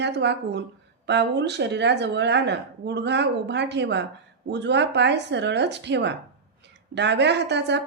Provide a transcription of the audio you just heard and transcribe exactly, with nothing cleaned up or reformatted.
वाकून पाऊल शरीराजवळ आणा. गुडघा उभा ठेवा. उजवा पाय सरळच ठेवा. डाव्या हाताचा.